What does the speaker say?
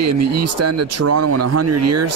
In the East End of Toronto in 100 years.